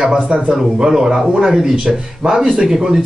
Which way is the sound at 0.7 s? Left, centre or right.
Centre.